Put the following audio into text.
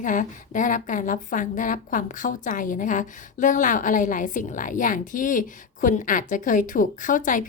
นะคะได้รับการรับฟังได้รับความเข้าใจนะคะ เรื่องราวอะไรหลายสิ่งหลายอย่างที่คุณอาจจะเคยถูกเข้าใจ